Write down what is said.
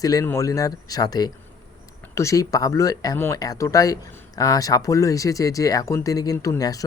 ছিলেন মলিনার সাথে। তো সেই পাবলো এতটাই সাফল্য এসেছে যে এখন তিনি কিন্তু ন্যাশনাল।